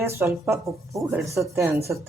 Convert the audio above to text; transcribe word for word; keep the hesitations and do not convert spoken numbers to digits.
ಸ್ವಲ್ಪ ಉಪ್ಪು ಹಿಡಿಸುತ್ತೆ ಅನಿಸುತ್ತೆ.